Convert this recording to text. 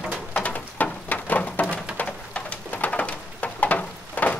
(no speech)